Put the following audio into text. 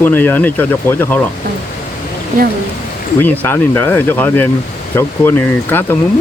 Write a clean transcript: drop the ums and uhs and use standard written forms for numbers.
Kua no yog nej tso cov quav coj hauv los? Kuv yeej xav li ntawd, rau qhov tias cov kua nws qab tau muaj.